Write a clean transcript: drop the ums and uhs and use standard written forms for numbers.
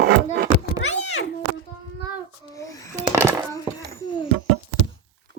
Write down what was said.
Hayır. Adamlar kavga.